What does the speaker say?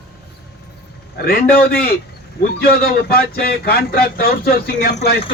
రెండవది ఉద్యోగ ఉపాధ్యాయ contract outsourcing employees.